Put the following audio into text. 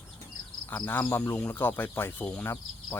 อาบน้ำบำรุงแล้วก็ไปปล่อยฝูงนะครับปล่อย